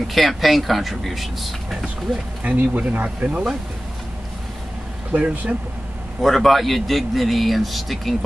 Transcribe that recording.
Campaign contributions. That's correct. And he would have not been elected. Clear and simple. What about your dignity and sticking